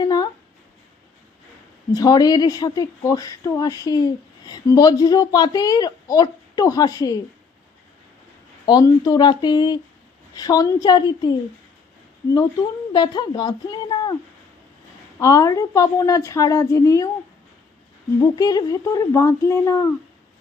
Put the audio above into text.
না। ঝড়ের সাথে কষ্ট আসে, বজ্রপাতের অট্ট হাসে, অন্তরাতে সঞ্চারিতে নতুন ব্যথা গাঁথলে না। আর পাবো না ছাড়া জেনেও বুকের ভেতর বাঁধলে না।